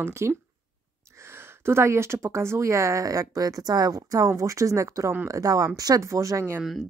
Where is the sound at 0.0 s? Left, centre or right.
Right.